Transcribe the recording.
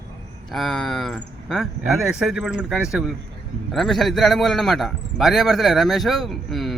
అదే excise department constable Ramesh, వాళ్ళు ఇద్దరు అడమోలు అన్నమాట. భార్యాభర్తలే రమేష్.